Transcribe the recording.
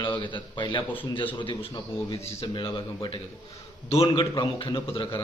मेळावा घेतात. पहिल्यापासून ज्या सुरुवातीपासून आपण ओबीसीचा मेळावा किंवा बैठक घेतो, दोन गट प्रामुख्यानं पत्रकारांना.